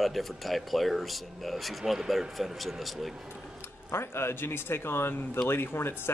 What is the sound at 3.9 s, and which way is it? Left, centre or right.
Speech, left.